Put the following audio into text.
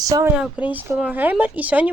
З вами я, український геймер, і сьогодні.